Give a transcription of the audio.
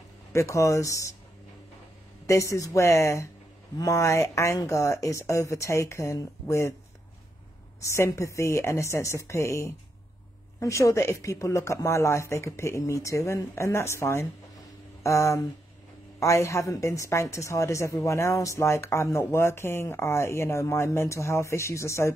Because this is where my anger is overtaken with sympathy and a sense of pity. I'm sure that if people look at my life, they could pity me too, and that's fine. I haven't been spanked as hard as everyone else. Like, I'm not working. My mental health issues are so